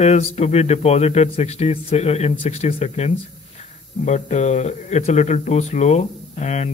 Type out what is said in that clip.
Is to be deposited in 60 seconds, but it's a little too slow, and